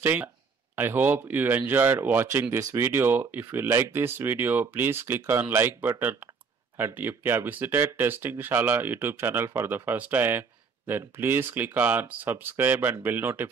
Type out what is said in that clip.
I hope you enjoyed watching this video. If you like this video, please click on like button, and if you have visited Testing Shaala YouTube channel for the first time, then please click on subscribe and bell notification.